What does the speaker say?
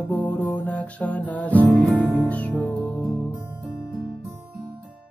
Μπορώ να ξαναζήσω.